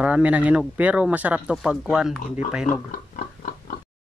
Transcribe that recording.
Marami nang hinog, pero masarap to pag kuwan, hindi pa hinog.